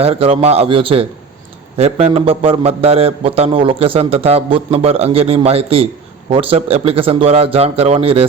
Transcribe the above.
જાહેર કરવામાં આવ્યો છે. હેલ્પલાઇન નંબર પર મતદારે પોતાનું લોકેશન તથા બૂથ નંબર અંગેની માહિતી વોટ્સએપ એપ્લિકેશન દ્વારા જાણ કરવાની રહેશે.